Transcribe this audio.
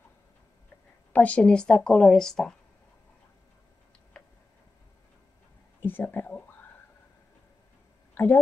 Passionista Colorista. Isabel. I don't